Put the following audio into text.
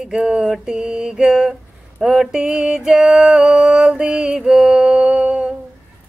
ঘটি ঘটি জল দিব।